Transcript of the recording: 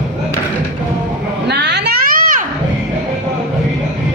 నానా.